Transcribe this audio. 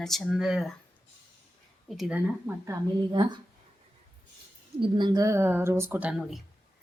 ಚಂದ ಇಟ್ಟಿದ್ದಾನೆ. ಮತ್ತು ಆಮೇಲೆ ಈಗ ಇದು ನಂಗೆ ರೋಸ್ ಕೊಟ್ಟಾನ ನೋಡಿ.